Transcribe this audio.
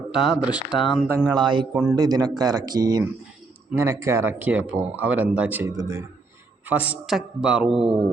ദൃഷ്ടാന്തങ്ങളായിക്കൊണ്ട് ഇതിനൊക്കെ ഇറക്കി. ഇങ്ങനെയൊക്കെ ഇറക്കിയപ്പോൾ അവരെന്താ ചെയ്തത്? ഫസ്തക്ബറു.